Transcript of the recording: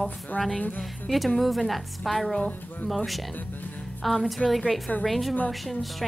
Running, you get to move in that spiral motion. It's really great for range of motion, strength.